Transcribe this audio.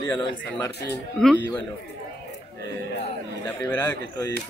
¿No? En San Martín, y bueno, y la primera vez que estoy.